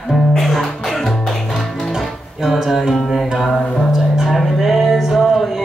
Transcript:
여자인 내가 여자의 삶에 대해서.